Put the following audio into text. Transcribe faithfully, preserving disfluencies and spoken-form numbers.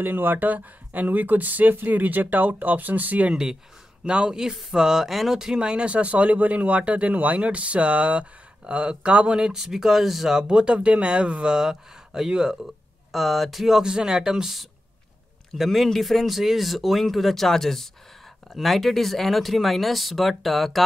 In water, and we could safely reject out option C and D. Now if uh, N O three minus are soluble in water, then why not uh, uh, carbonates, because uh, both of them have uh, you, uh, three oxygen atoms. The main difference is owing to the charges. Nitrate is N O three minus, but uh,